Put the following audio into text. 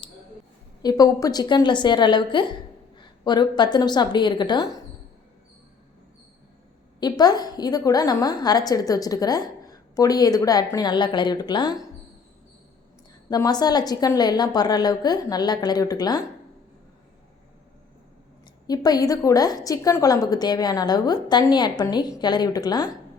இப்போ உப்பு சிக்கனில் சேர்கிற அளவுக்கு ஒரு 10 நிமிஷம் அப்படியே இருக்கட்டும். இப்போ இது கூட நம்ம அரைச்சி எடுத்து வச்சுருக்கிற பொடியை இது கூட ஆட் பண்ணி நல்லா கிளறி விட்டுக்கலாம். இந்த மசாலா சிக்கனில் எல்லாம் படுற அளவுக்கு நல்லா கிளறி விட்டுக்கலாம். இப்போ இது கூட சிக்கன் குழம்புக்கு தேவையான அளவு தண்ணி ஆட் பண்ணி கிளறி விட்டுக்கலாம்.